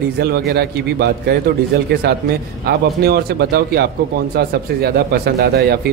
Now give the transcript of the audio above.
Diesel वगैरह की भी बात करें तो डीजल के साथ में आप अपने ओर से बताओ कि आपको कौन सा सबसे ज़्यादा पसंद आता है या फिर।